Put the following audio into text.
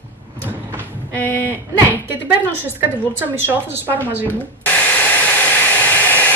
Ναι, και την παίρνω ουσιαστικά τη βούρτσα, μισό, θα σας πάρω μαζί μου.